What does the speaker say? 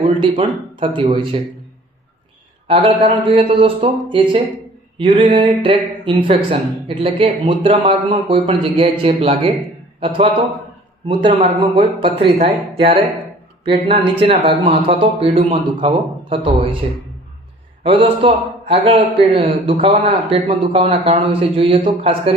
ઉલટી પણ થતી હોય છે. આગળ કારણ જોઈએ તો દોસ્તો, એ છે urinary tract infection, એટલે કે મૂત્રમાર્ગમાં કોઈ પણ જગ્યાએ ચેપ લાગે અથવા તો મૂત્રમાર્ગમાં કોઈ પથરી થાય ત્યારે પેટના નીચેના ભાગમાં અથવા તો પેડુમાં દુખાવો થતો હોય છે. હવે દોસ્તો, આગળ પેટમાં દુખાવાના કારણો વિશે જોઈએ તો ખાસ કરી